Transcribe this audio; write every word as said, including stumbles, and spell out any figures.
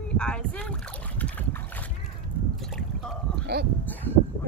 Eyes in. Oh.